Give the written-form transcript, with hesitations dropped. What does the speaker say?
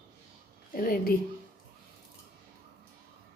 Ready.